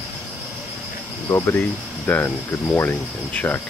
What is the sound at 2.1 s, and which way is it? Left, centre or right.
Speech, left.